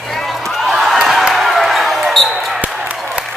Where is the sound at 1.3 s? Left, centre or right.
Centre.